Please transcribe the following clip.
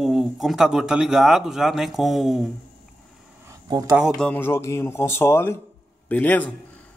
O computador tá ligado já, né? Tá rodando um joguinho no console, beleza?